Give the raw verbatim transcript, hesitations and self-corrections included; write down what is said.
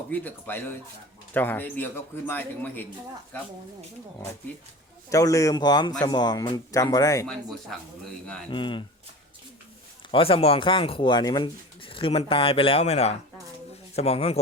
พิษแล้วก็ไปเลย เจ้าหา ได้เดียวก็ขึ้นมาจึงมาเห็นครับ ไปพิษ เจ้าลืมพร้อมสมองมันจำบ่ได้ มันบ่สั่งเลยงาน อืมอ๋อสมองข้างขวานี่มันคือมันตายไปแล้วไหมเหรอ ตาย สมองข้าง